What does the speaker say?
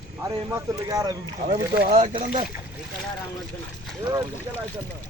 আরে এই মাছের লেগে আর আরে বুঝছো, আর কেন দে।